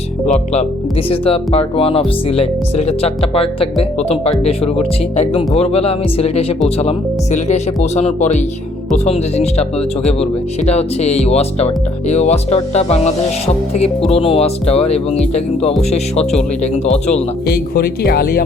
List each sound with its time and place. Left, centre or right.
0.3 s speech: left